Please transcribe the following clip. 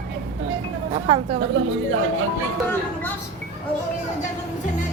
ফালতু।